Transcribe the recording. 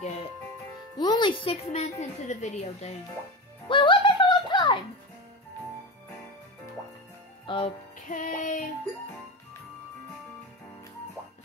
Get. We're only 6 minutes into the video, dang. Wait, what? That's a long time! Okay.